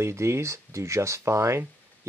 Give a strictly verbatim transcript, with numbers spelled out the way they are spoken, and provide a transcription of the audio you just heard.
E Ds do just fine.